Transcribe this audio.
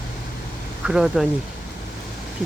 그러더니.